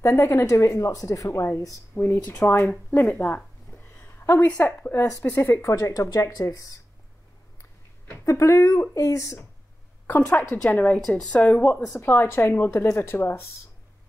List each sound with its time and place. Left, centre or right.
0.0 s a woman's voice: left
2.4 s a woman's voice: left
5.4 s a woman's voice: left
8.3 s a woman's voice: left
10.0 s a woman's voice: left
11.0 s speech: centre
11.2 s a woman's voice: centre